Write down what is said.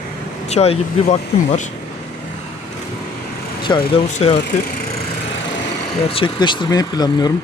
2 ay gibi bir vaktim var. 2 ayda bu seyahati gerçekleştirmeyi planlıyorum.